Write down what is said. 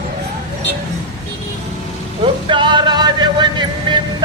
ಉದ್ಧಾರಾದೆವ ನಿಮ್ಮಿಂದ.